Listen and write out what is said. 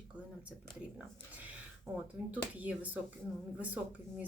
Коли нам це потрібно. От, тут є високий, ну, високий вміст.